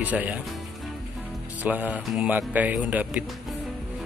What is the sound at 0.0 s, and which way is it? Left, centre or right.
Speech, centre.